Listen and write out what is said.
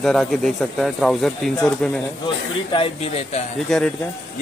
इधर आके देख सकता है। ट्राउज़र 300 रुपये में है। जोधपुरी टाइप भी रहता है। ये क्या रेट का है?